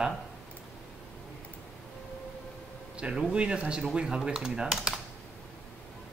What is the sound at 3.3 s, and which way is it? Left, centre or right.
Speech, right.